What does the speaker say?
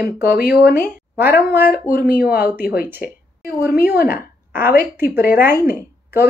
એમ કવિઓને વારંવાર ઉર્મિઓ આવતી હોય છે. એ ઉર્મિઓના આવેગથી પ્રેરાઈને કવિ.